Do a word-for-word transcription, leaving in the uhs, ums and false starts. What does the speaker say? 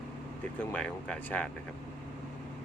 ติดเครื่องหมายของกาชาดนะครับ